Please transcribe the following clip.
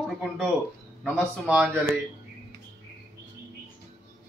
కోరుకుంటూ నమస్సుమాంజలి.